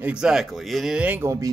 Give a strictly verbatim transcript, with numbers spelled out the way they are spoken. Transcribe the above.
Exactly. And it ain't gonna be